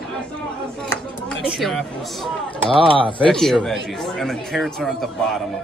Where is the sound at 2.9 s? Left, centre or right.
Centre.